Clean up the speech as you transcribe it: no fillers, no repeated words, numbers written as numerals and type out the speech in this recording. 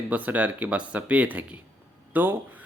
বছরে আর কি বাচ্চা পেয়ে থাকি। তো।